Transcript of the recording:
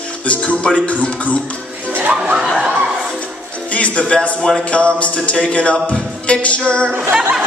There's Coopity Coop Coop. He's the best when it comes to taking a picture.